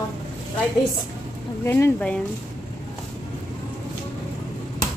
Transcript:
Try this. Ah, ganun ba yan?